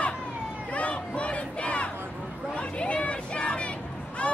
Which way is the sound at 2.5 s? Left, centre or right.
Left.